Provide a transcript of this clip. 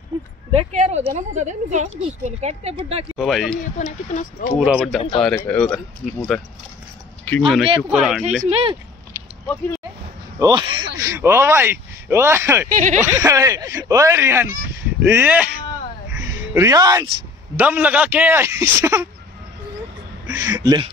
देख के रोज ना बता दे, घास घूस कोन काटते बड्डा की। तो भाई, पूरा बड़ा पार्क है उधर, उधर। क्यों ना क्यों करान ले। इसमें। और फिर ओ, ओ भाई, ओए, ओए, ओए रियान, ये रियांश, दम लगा के। ले।